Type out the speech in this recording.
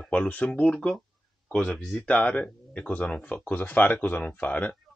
Qua a Lussemburgo, cosa visitare e cosa fare e cosa non fare.